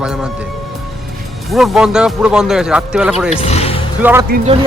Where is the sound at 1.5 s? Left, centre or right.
Centre.